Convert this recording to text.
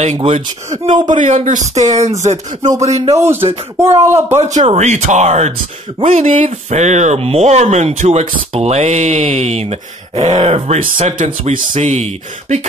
Language. Nobody understands it. Nobody knows it. We're all a bunch of retards. We need FairMormon to explain every sentence we see.